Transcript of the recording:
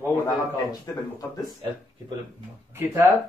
En arabe, الكتاب المقدس. Kitab.